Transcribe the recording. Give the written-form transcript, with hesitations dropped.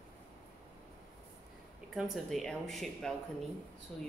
It comes with the L-shaped balcony, so you